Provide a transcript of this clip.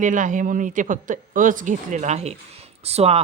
आहे म्हणून इथे फक्त अच घेतलेला आहे. स्वा.